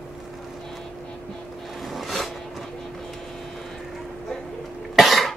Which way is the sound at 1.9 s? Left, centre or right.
Centre.